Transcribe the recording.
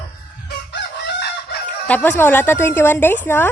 Tapos mahulat ta 21 days, no?